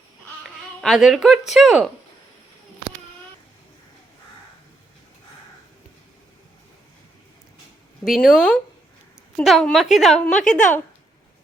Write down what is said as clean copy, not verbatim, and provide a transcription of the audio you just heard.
আদর করছো? বিনু, দাও মাকে, দাও মাকে, দাও।